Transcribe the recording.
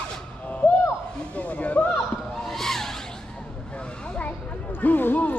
Who?